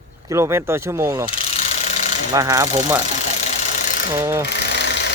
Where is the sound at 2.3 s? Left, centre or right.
Centre.